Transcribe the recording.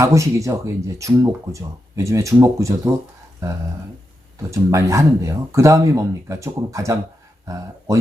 가구식이죠. 그게 이제 중목구조. 요즘에 중목구조도 또 좀 많이 하는데요. 그 다음이 뭡니까? 조금 가장